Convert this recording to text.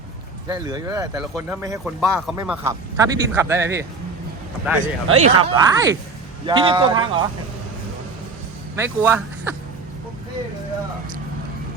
ได้เหลืออยู่แล้วแหละแต่ละคนถ้าไม่ให้คนบ้าเขาไม่มาขับ ถ้าพี่บีมขับได้ไหมพี่ ขับได้พี่ครับ เฮ้ยขับได้ พี่ไม่กลัวพังเหรอ ไม่กลัว โคตรเท่เลยอ่ะ